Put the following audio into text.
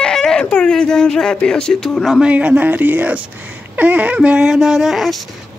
¿Por qué tan rápido si tú no me ganarías? Me ganarás.